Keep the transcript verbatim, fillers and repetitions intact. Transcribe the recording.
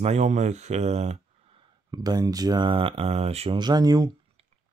Znajomych e, będzie e, się żenił.